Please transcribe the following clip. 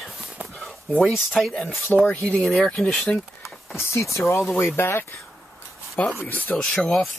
Waist height and floor heating and air conditioning. The seats are all the way back, but we can still show off.